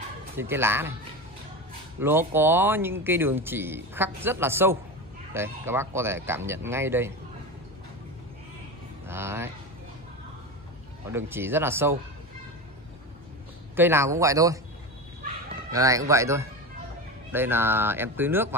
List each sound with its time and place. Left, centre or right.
0.4 s speech: centre
2.0 s speech: centre
9.0 s a sound: centre
11.1 s speech: centre
13.7 s speech: centre
15.7 s speech: centre